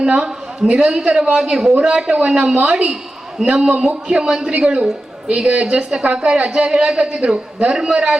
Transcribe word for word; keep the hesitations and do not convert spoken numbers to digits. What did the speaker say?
ನಿರಂತರವಾಗಿ ಹೋರಾಟವನ್ನ ಮಾಡಿ ನಮ್ಮ ಮುಖ್ಯಮಂತ್ರಿಗಳು, ಈಗ ಜಸ್ಟ್ ಕಾಕ ಅಜ್ಜ ಹೇಳಕತ್ತಿದ್ರು, ಧರ್ಮರಾಜ.